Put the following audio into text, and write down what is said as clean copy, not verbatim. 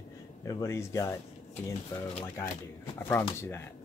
Nobody's got the info like I do. I promise you that.